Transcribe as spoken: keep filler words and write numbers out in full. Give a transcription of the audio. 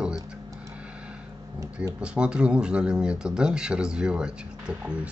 Вот я посмотрю, нужно ли мне это дальше развивать, такую.